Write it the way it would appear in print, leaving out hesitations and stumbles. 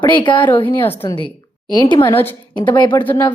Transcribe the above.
అప్పుడే ఇక రోహిణి వస్తుంది. ఏంటి మనోజ్ ఇంత భయపడుతున్నావు?